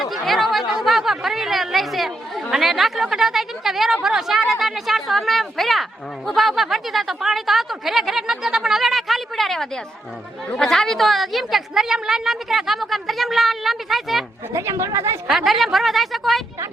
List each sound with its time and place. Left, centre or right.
0.0 s a sound: centre
0.7 s a woman's voice: centre
14.5 s speech: right
15.3 s a woman's voice: centre